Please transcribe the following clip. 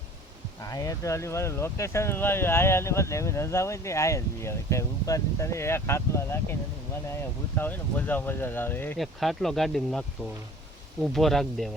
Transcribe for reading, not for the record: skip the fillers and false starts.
આયા તો હલી મારે લોકેશન આયા હલી મારે એવી રજા હોય ને આયા જ આવે, કઈ ઉપાધિ તને એ ખાટલા નાખીને મને અહીંયા ભૂતા હોય ને મજા મજા જ આવે. એક ખાટલો ગાડીમાં નાખતો હોય, ઊભો રાખ દેવાય.